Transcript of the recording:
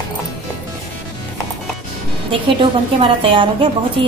देखिए डो बनके हमारा तैयार हो गया। बहुत ही